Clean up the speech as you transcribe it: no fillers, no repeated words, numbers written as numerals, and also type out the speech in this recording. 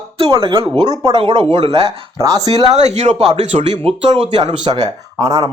10 வருடங்கள் ஒரு படம் கூட ஓடல, ராசி இல்லாத ஹீரோப்பா அப்படின்னு சொல்லி முத்திரை ஊத்தி அனுப்பிச்சிட்டாங்க. ஆனால் நம்ம